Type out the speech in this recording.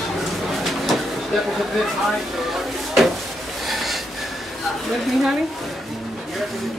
Step is a bit high, so watch With me, honey?